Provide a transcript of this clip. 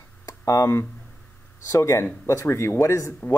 So again, let's review. What